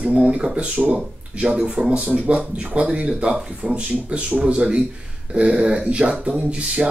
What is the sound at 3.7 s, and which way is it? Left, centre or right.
Speech, right.